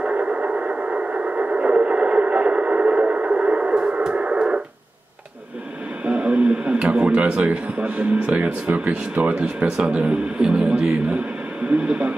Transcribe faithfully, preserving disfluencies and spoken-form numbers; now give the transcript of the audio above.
Ja gut, da ist er, ist er jetzt wirklich deutlich besser, der N R D, ne?